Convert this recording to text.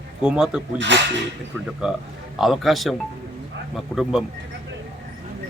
గోమాత పూజ చేసేటటువంటి ఒక అవకాశం మా కుటుంబం.